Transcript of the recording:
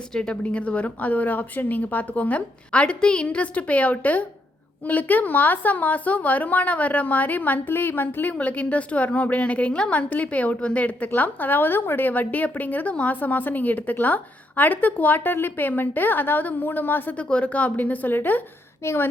Rate அப்படிங்கிறது வரும். அது ஒரு ஆப்ஷன் நீங்கள் பார்த்துக்கோங்க. அடுத்து interest pay out. உங்களுக்கு மாதம் மாதம் வருமானம் வர்ற மாதிரி மந்த்லி மந்த்லி உங்களுக்கு இன்ட்ரெஸ்ட் வரணும் அப்படின்னு நினைக்கிறீங்களா, monthly pay out வந்து எடுத்துக்கலாம். அதாவது உங்களுடைய வட்டி அப்படிங்கிறது மாதம் மாதம் நீங்கள் எடுத்துக்கலாம். அடுத்து குவார்ட்டர்லி பேமெண்ட்டு, அதாவது 3 மாதத்துக்கு ஒருக்கா அப்படின்னு சொல்லிட்டு நீங்கள் வந்து.